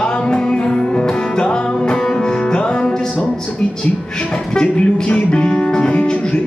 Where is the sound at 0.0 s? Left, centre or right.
Left.